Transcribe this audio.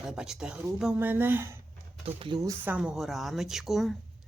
Ви бачите, груба в мене. Топлю з самого раночку.